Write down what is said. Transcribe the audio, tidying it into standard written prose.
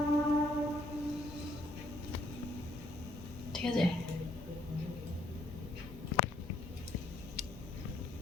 ঠিক আছে।